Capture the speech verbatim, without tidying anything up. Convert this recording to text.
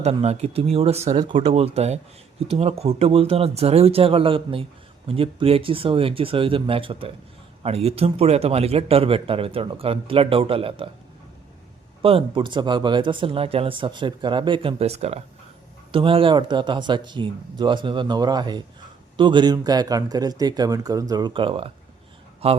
त्यांना की तुम्ही एवढं सरळ खोटं बोलताय की तुम्हाला खोटं बोलताना जरा विचार करावा लागत नाही. म्हणजे प्रियाची सवय, यांची सवय एकदम मॅच होत आहे. आणि इथून पुढे आता मालिकेला टर भेटणार आहे मित्रांनो, कारण तिला डाऊट आला आता. पण पुढचा भाग बघायचा असेल ना, चॅनल सबस्क्राईब करा, बेल प्रेस करा. तुम्हाला काय वाटतं, आता हा सचिन जो अस्मिताचा नवरा आहे तो घरी येऊन काय कांड करेल ते कमेंट करून जरूर कळवा. हा.